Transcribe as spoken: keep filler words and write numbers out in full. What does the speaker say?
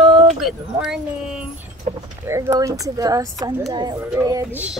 Good morning. We're going to the Sundial Bridge.